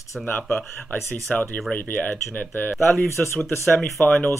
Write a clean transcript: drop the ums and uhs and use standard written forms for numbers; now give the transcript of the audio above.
And that, but I see Saudi Arabia edging it there. That leaves us with the semi-finals.